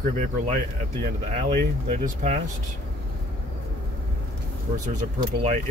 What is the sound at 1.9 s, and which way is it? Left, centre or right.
Speech, right.